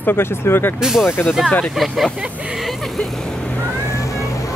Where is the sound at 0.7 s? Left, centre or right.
Centre.